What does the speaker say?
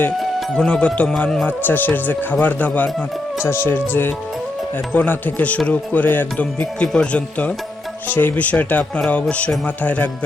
গুণগত মান, মাছ চাষের যে খাবার দাবার, মাছ চাষের যে পোনা থেকে শুরু করে একদম বিক্রি পর্যন্ত, সেই বিষয়টা আপনারা অবশ্যই মাথায় রাখবেন।